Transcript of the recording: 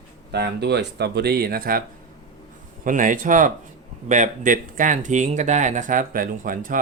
ตามด้วยสตรอเบอรี่นะครับ คนไหนชอบแบบเด็ดก้านทิ้งก็ได้นะครับ แต่ลุงขวัญชอบ